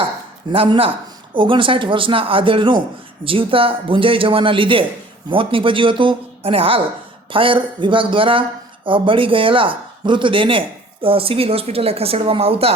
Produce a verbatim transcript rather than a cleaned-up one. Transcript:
નામના ઓગણસાઠ વર્ષના આધેડનું જીવતા ભૂંજાઈ જવાના લીધે મોત નીપજ્યું હતું અને હાલ ફાયર વિભાગ દ્વારા અ, બળી ગયેલા મૃતદેહને અ, સિવિલ હોસ્પિટલે ખસેડવામાં આવતા.